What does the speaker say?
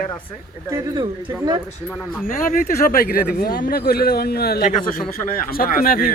কে দুদু, ঠিক না? ম্যাপই তো সবাই ঘিরে দিব, আমরা কইলে অন্য। ঠিক আছে, সমস্যা নাই, আমরা সব তো ম্যাপই।